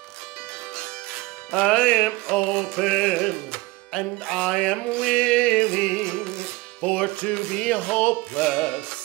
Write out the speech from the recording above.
I am open and I am willing for to be hopeless.